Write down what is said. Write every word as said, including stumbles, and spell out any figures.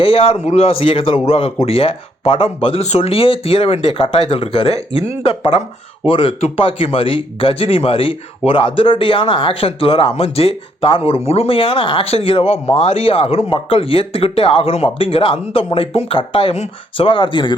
AR Murugadoss இயக்கத்தில் உருவாகக்கூடிய படம் பதில் சொல்லியே தீர வேண்டிய கட்டாயத்தில் இருக்காரு. இந்த படம் ஒரு துப்பாக்கி மாதிரி, கஜினி மாதிரி ஒரு அதிரடியான ஆக்ஷன் த்ரில்லராக அமைஞ்சு தான் ஒரு முழுமையான ஆக்ஷன் ஹீரோவாக மாறியே ஆகணும், மக்கள் ஏற்றுக்கிட்டே ஆகணும் அப்படிங்கிற அந்த முனைப்பும் கட்டாயமும் சிவகார்த்திகேயனுக்கு.